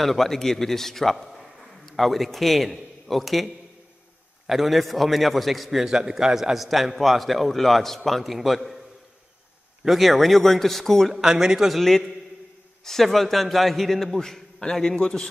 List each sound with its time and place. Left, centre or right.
0.0 s a man's voice: centre
9.8 s a man's voice: centre
11.1 s speech: centre
11.8 s a man's voice: centre